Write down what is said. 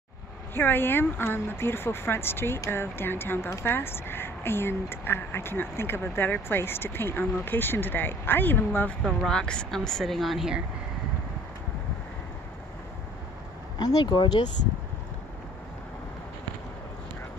Here I am on the beautiful front street of downtown Belfast, and I cannot think of a better place to paint on location today. I even love the rocks I'm sitting on here. Aren't they gorgeous?